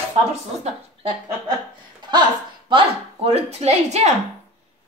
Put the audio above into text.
Sabırsızlar. Bas, var görüntüleyeceğim.